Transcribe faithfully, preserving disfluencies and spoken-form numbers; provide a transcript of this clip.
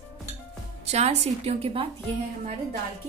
चार सीटियों के बाद ये है हमारे दाल की।